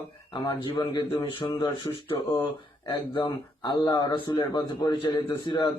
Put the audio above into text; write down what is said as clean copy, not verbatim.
আমার জীবনকে তুমি সুন্দর, সুষ্ঠু ও একদম আল্লাহ রসুলের পথে পরিচালিত সিরাত।